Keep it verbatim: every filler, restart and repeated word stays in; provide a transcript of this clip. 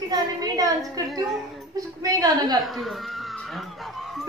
गाने में ही डांस करती हूँ, उसमें ही गाना गाती हूँ। अच्छा।